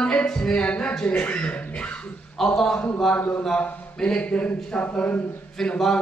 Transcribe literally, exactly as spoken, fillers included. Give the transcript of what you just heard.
Etmeyenler cennete giremez. Allah'ın varlığına, meleklerin, kitapların varlığına,